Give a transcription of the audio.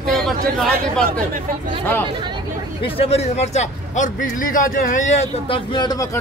बच्चे नहा नहीं पाते। हाँ, इससे बड़ी समस्या। और बिजली का जो है ये 10 मिनट में।